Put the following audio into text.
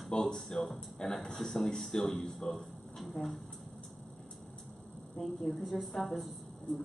Both still, and I consistently still use both. Okay. Thank you, because your stuff is just